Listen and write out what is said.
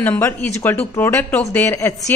Number is equal to product of their HCF।